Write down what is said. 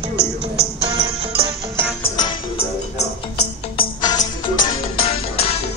Interior landmarks. That does help.